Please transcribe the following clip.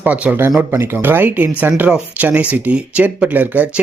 பார்த்து சொல்றேன், நோட் பண்ணிக்கோங்க. Right in centre of Chennai city, சேத்பட்ல இருக்க.